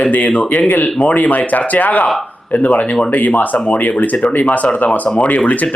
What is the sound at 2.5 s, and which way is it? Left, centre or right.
Speech, left.